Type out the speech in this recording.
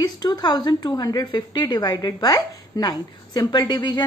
2250 divided by 9. Simple division.